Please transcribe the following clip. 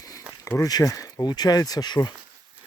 Короче, получается, що.